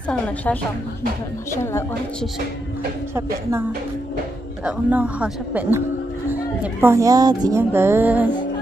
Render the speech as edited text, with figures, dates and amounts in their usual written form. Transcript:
Sao là sao xong nó sẽ là quá chỉ sao bị nó là nó họ sắp bị nó nhịp bao nhá chỉ những cái.